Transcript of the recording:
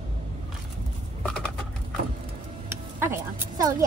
Okay, y'all. So yeah.